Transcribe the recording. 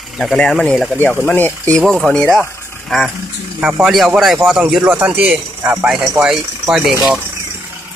แล้วก็แล่นมานี่ แล้วก็เลี้ยวขึ้นมานี่ ตีวงเข้านี่เด้อ ถ้าพ่อเลี้ยวบ่ได้ พ่อต้องหยุดรถทันที ไป ให้ปล่อยเบรกออก